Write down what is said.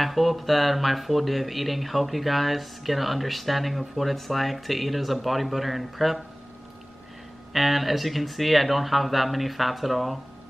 I hope that my full day of eating helped you guys get an understanding of what it's like to eat as a bodybuilder in prep. And as you can see, I don't have that many fats at all.